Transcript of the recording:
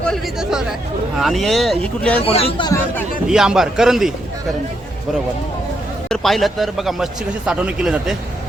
आणि ही कुठली आहे कोणती? ही आंबार करंदी, करंदी, बरोबर. तर पाहिलं तर बघा, मच्छी कशी साठवणूक केली जाते.